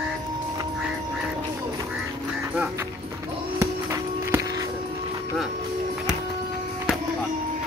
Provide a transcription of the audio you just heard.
Nah. Nah.